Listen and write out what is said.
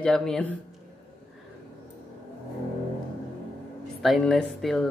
Jamin. Stainless steel.